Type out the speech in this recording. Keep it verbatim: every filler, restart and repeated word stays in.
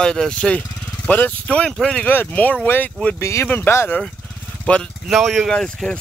To see, but it's doing pretty good. More weight would be even better, but now you guys can.